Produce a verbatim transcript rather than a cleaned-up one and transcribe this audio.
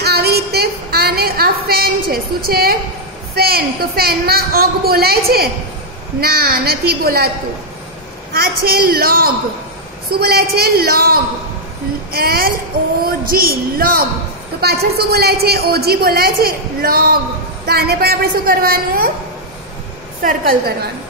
આવી રીતે આને આ ફેન છે. શું છે? ફેન. તો ફેનમાં ઓગ બોલાય છે? ના, નથી બોલાતું. આ છે લોગ. શું બોલાય છે? Log. L O G, log. તો પાછળ શું બોલાય છે? ઓજી બોલાય છે, લોગ. તો આને પણ આપણે શું કરવાનું? સર્કલ કરવાનું.